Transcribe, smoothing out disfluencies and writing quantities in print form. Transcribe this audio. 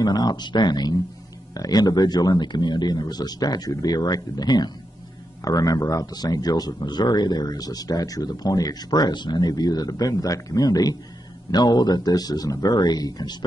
An outstanding individual in the community, and there was a statue to be erected to him. I remember out to St. Joseph, Missouri, there is a statue of the Pony Express, and any of you that have been to that community know that this is in a very conspicuous